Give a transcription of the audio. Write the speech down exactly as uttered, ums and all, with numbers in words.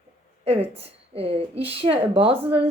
Evet, e, iş bazılarınız